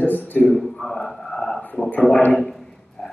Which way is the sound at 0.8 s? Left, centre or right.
Centre.